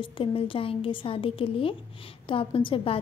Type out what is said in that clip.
रिश्ते मिल जाएंगे शादी के लिए, तो आप उनसे बात।